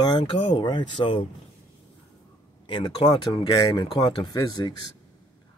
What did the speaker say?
Code, right? So in the quantum game and quantum physics,